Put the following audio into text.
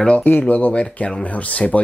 Reloj y luego ver que a lo mejor se podía